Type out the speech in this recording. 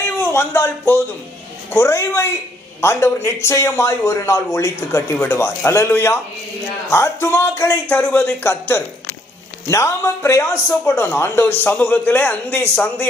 வந்தால் போதும், குறைவை ஆண்டவர் நிச்சயமாய் ஒரு நாள் ஒழித்து கட்டி விடுவார். அல்லேலூயா. ஆத்துமாக்களை தருவது கர்த்தர். நாம பிரயாசப்படணும். ஆண்டவர் சமூகத்திலே அந்தி சந்தி.